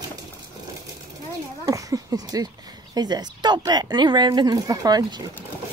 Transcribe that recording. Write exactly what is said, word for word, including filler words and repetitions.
No, never. He said, stop it! And he rammed in behind you.